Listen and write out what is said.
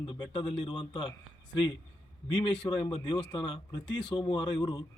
ಒಂದು ಬೆಟ್ಟದಲ್ಲಿರುವಂಥ ಶ್ರೀ ಭೀಮೇಶ್ವರ ಎಂಬ ದೇವಸ್ಥಾನ ಪ್ರತಿ ಸೋಮವಾರ ಇವರು.